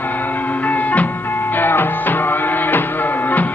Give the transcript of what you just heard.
Outside.